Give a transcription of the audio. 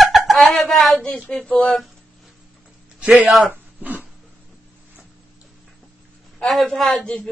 I have had these before. Cheater! I have had these before.